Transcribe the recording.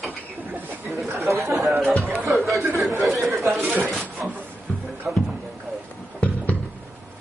かぶってみたいな。かぶってみたいな。